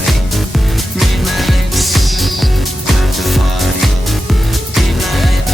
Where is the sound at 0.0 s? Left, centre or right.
Centre.